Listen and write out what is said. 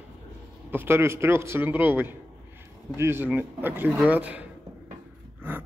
Повторюсь, трехцилиндровый дизельный агрегат.